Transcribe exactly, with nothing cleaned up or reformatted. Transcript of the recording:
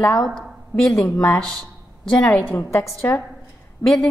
Cloud, building mesh, generating texture, building